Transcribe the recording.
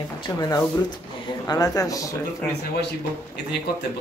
Patrzymy na ogród, ale też. Bo po podwórku nic nie łazi, bo jedynie koty, bo